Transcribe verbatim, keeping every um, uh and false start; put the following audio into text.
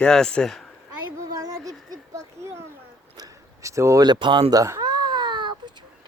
Gelse. Ay bu bana dip dip bakıyor ama. İşte o öyle panda. Aa, bu çok.